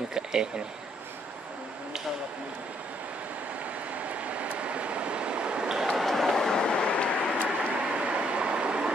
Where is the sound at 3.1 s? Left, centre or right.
Right.